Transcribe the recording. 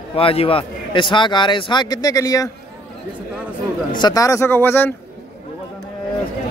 वाह जी वाह। इसहाक आ रहा है। इसहाक कितने के लिए? 1700 का। वज़न?